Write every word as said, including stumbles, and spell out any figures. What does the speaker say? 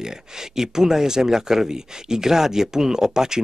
I puna je zemlja krvi, i grad je pun opačine.